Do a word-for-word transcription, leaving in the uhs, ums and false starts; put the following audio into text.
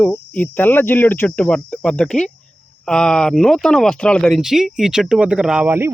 ఈ తెల్ల జిల్లేడు చెట్టు వద్దకి నూతన వస్త్రాలు ధరించి ఈ చెట్టు వద్దకు రావాలి.